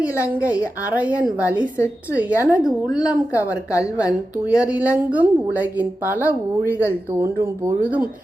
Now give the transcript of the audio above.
இலங்கை அரையன் வழி செற்று எனது உள்ளம் கவர் கள்வன் துயரிலங்கும் உலகின் பல ஊழிகள் தோன்றும் பொழுதும்.